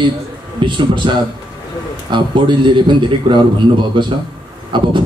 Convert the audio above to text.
विष्णु प्रसाद पौडेलजीले पनि धेरै कुराहरू भन्नुभएको छ। अब।